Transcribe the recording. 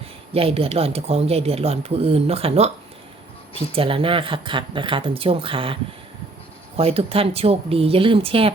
อย่าให้เดือดร้อนเจ้าของ อย่าให้เดือดร้อนผู้อื่นเนาะค่ะเนาะ พิจารณาคักๆ นะคะท่านผู้ชมค่ะ ขอให้ทุกท่านโชคดี อย่าลืมแชร์